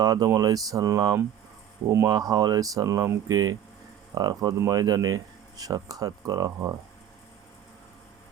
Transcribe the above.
আদম আলাইসাল্লাম ও মা হাওয়া আলাইসাল্লামকে আরাফাত ময়দানে সাক্ষাৎ করা হয়।